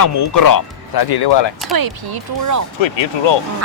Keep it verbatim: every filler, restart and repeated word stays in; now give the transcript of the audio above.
หมูกรอบภาษาจีนเรียกว่าอะไร 脆皮猪肉。 脆皮猪肉。